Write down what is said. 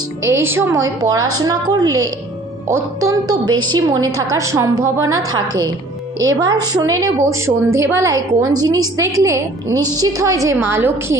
এই সময় পড়াশোনা করলে অত্যন্ত বেশি মনে থাকার সম্ভাবনা থাকে। এবার শুনে নেব সন্ধেবেলায় কোন জিনিস দেখলে নিশ্চিত হয় যে মা লক্ষ্মী।